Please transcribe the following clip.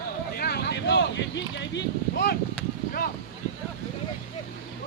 เต็มแล้วใหญ่พลิกใหญ่พลิก